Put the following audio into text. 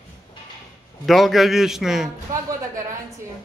Долговечные. Да, 2 года гарантии.